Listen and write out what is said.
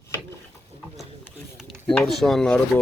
Mor soğanları.